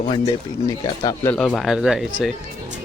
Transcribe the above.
One day picnic. आता आपल्याला बाहेर जायचंय.